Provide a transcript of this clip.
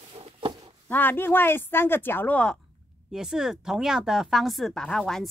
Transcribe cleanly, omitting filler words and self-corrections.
那另外3个角落也是同样的方式把它完成。